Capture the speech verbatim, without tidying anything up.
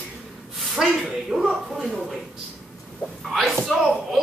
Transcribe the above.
Frankly, you're not pulling your weight. I solve all.